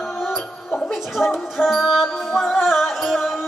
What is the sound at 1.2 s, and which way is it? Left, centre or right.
Music, centre.